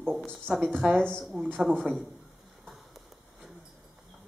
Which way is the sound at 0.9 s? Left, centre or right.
Centre.